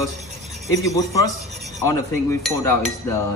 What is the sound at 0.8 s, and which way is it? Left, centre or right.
A man's voice, centre.